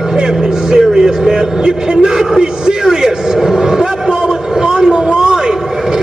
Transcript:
Can't be serious, man. You cannot be serious! That ball was on the line.